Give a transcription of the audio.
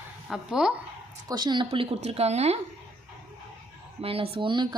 அப்போது கொஷின் என்ன புள்ளி கொடுத்துருக்காங்க? -1.